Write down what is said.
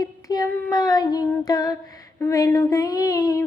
నిత్యం మా ఇంట వెలుగై.